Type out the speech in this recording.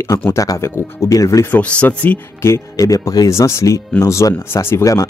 An kontak avèk ou, oubyen l vle fè w santi ke, ebyen, prezans li nan zòn nan. Sa se vrèman.